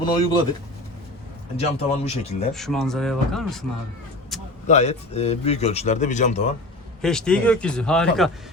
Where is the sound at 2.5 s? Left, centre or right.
Centre.